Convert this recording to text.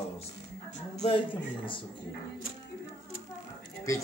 Ну дайте мені сокиру.